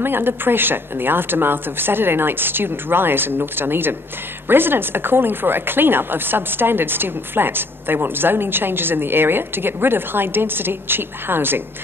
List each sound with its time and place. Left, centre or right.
0.0 s speech: right